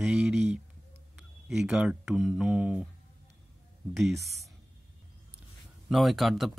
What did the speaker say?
Very eager to know this. Now I cut the